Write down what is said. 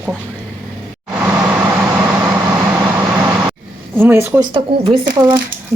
В миску ось таку висипала.